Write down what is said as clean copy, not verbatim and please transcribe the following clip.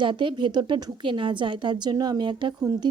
যাতে ভেতরটা ঢুকে না যায়, তার জন্য আমি একটা খুন্তি।